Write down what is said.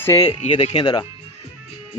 से ये देखें ज़रा।